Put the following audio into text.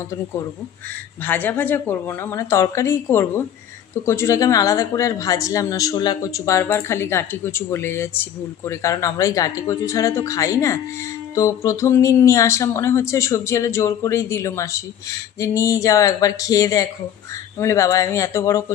মতন করব, ভাজা ভাজা করব না, মানে তরকারিই করব। তো কচুটাকে আমি আলাদা করে আর ভাজলাম না, শোলা কচু বারবার খালি গাঁটি কচু বলে যাচ্ছি ভুল করে, কারণ আমরা এই গাঁটি কচু ছাড়া তো খাই না। তো প্রথম দিন নিয়ে আসলাম, মনে হচ্ছে সবজি এলে জোর করেই দিল মাসি যে নিয়ে যাও একবার খেয়ে দেখো। আমি বলি বাবা আমি এত বড়।